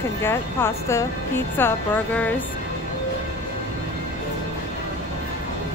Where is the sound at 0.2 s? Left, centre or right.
Centre.